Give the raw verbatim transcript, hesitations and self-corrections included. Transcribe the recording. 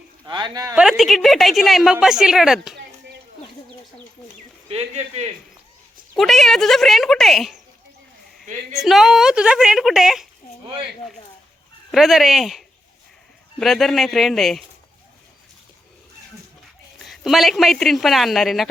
परत तिकीट भेटायची नाही, मग बसशील रडत. कुठे गेला तुझा फ्रेंड? कुठे स्नो? तुझा फ्रेंड कुठे? ब्रदर आहे. ब्रदर नाही, फ्रेंड आहे. तुम्हाला एक मैत्रीण पण आणणार आहे ना.